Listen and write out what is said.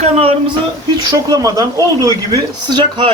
Makarnalarımızı hiç şoklamadan olduğu gibi sıcak.